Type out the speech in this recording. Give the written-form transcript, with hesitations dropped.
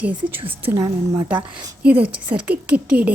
చేసి చూస్తున్నాను అనమాట. ఇది వచ్చేసరికి కిట్టి డే.